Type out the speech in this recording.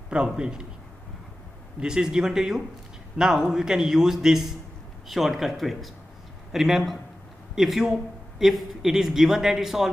Probability. This is given to you. Now we can use this shortcut tricks. Remember, if it is given that it's